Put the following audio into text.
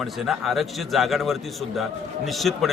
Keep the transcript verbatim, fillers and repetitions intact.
सेना आरक्षित जागांवरती सुद्धा निश्चितपणे.